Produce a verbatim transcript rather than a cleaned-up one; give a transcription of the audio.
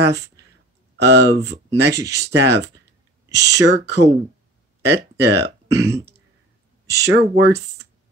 Of Magic Staff Sherko uh, Sherworth.